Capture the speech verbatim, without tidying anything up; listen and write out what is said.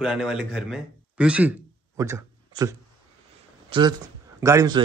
पुराने वाले घर में। पीयूषी उठ जा, चल चल गाड़ी में सो।